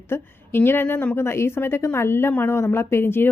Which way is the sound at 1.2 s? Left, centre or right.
Left.